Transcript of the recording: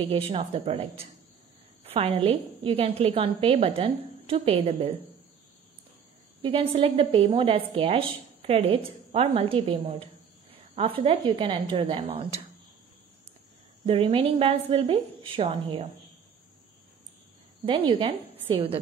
Of the product. Finally, you can click on Pay button to pay the bill. You can select the pay mode as cash, credit or multi-pay mode. After that, you can enter the amount. The remaining balance will be shown here. Then you can save the